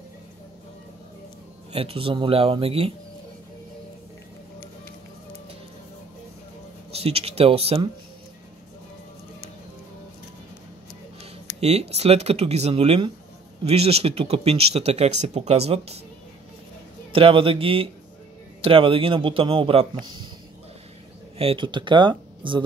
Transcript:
Ето, зануляваме ги. Всичките 8. И след като ги занулим, виждаш ли тук пинчетата как се показват? Трябва да ги набутаме обратно. Ето така, за